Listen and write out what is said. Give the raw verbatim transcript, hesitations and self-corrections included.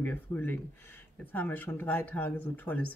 Wir Frühling. Jetzt haben wir schon drei Tage so tolles